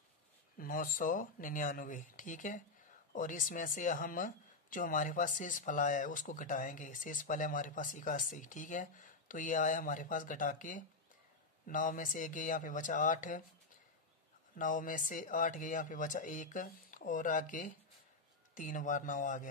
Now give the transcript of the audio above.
999, ठीक है। और इसमें से हम जो हमारे पास शेषफल आया है उसको घटाएंगे। शेषफल है हमारे पास 81, ठीक है। तो ये आया हमारे पास घटा के 9 में से 1 गए, यहाँ पे बचा 8, 9 में से 8 गए, यहाँ पे बचा 1, और आगे 3 बार 9 आ गया।